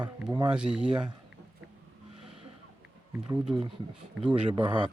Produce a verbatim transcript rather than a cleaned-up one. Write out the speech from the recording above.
Бумазі є бруду дуже багато.